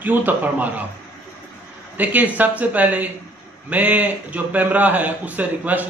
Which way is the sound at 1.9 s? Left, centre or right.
Right.